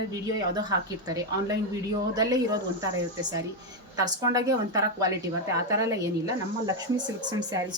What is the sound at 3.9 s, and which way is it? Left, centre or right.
A woman's voice, centre.